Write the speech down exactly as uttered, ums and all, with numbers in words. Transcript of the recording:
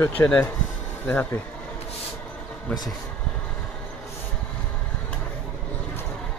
Cene, ne happy. Merci.